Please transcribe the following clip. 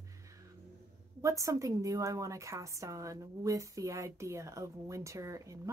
What's something new I want to cast on with the idea of winter in